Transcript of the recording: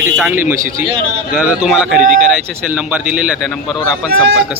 चांगली म्हशीची. जर तुम्हाला खरेदी करायची असेल, नंबर दिलेला आहे, त्या नंबरवर आपण संपर्क.